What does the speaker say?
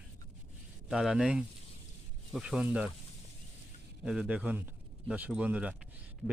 তারা নেই, খুব সুন্দর। এই যে দেখুন দর্শক বন্ধুরা।